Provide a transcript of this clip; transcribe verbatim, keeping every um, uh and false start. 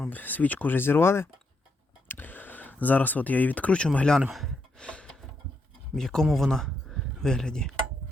Свічку вже зірвали. Зараз от я її відкручу, ми глянемо, в якому вона вигляді.